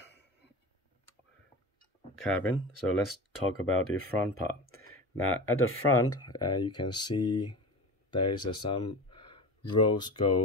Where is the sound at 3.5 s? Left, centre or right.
Left.